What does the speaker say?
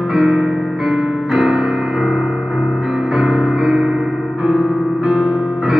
(no speech)